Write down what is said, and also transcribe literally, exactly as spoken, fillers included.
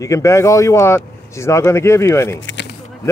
You can beg all you want. She's not going to give you any.